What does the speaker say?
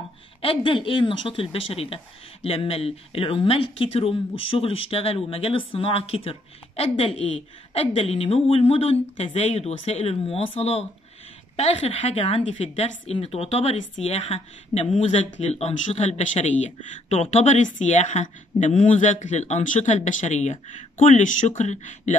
أدى لإيه النشاط البشري ده؟ لما العمال كتروا والشغل اشتغل ومجال الصناعة كتر، أدى لإيه؟ أدى لنمو المدن، تزايد وسائل المواصلات. بآخر حاجة عندي في الدرس إن تعتبر السياحة نموذج للأنشطة البشرية. تعتبر السياحة نموذج للأنشطة البشرية. كل الشكر.